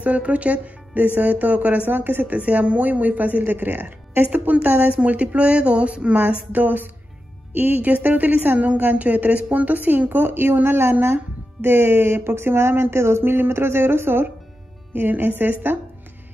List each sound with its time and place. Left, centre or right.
0.0 s speech: right
1.9 s a woman's voice: right
2.2 s speech: right
6.2 s speech: right
15.0 s a woman's voice: right